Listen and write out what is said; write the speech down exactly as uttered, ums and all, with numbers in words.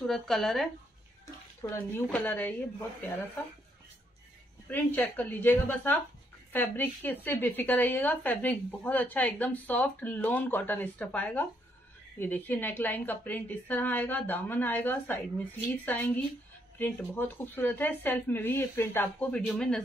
खूबसूरत कलर है, थोड़ा न्यू कलर है ये, बहुत प्यारा सा। प्रिंट चेक कर लीजिएगा बस आप, फैब्रिक के से बेफिक्र रहिएगा, फैब्रिक बहुत अच्छा एकदम soft loan cotton stuff आएगा। ये देखिए नेक लाइन का प्रिंट इस तरह आएगा, दामन आएगा, साइड में स्लीव्स आएंगी। प्रिंट बहुत खूबसूरत है, सेल्फ में भी ये प्रिंट आपको वीडियो में नजर।